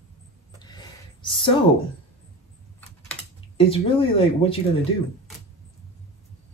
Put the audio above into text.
So it's really like what you're going to do.